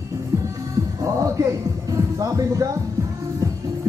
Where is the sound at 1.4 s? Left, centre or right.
Right.